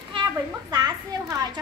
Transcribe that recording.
Theo với mức giá siêu hời cho.